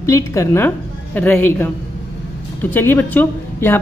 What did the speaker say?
Complete करना रहेगा। तो चलिए बच्चों, यहाँ।